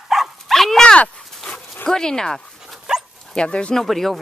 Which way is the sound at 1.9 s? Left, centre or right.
Centre.